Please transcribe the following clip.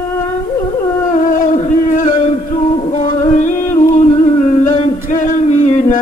وللآخرة خير لك من.